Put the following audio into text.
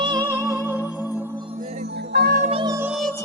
আমি।